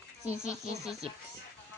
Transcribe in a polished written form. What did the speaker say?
Хі-хі-хі-хі-хі.